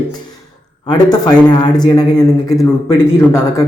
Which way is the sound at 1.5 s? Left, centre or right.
Centre.